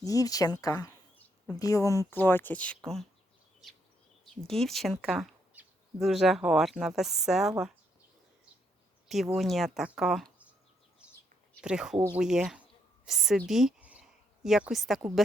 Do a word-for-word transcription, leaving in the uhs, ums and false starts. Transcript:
Дівчинка в білому платячку. Дівчинка дуже гарна, весела. Півонія така приховує в собі якусь таку.